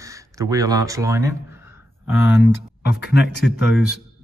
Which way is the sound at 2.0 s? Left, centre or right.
Left.